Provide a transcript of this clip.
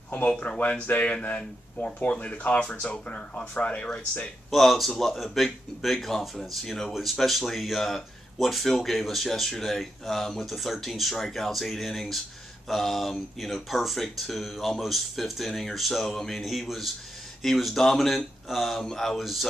Home opener Wednesday, and then, more importantly, the conference opener on Friday at Wright State. Well, it's a big, big confidence, you know, especially what Phil gave us yesterday with the 13 strikeouts, 8 innings, you know, perfect to almost fifth inning or so. I mean, he was dominant. I was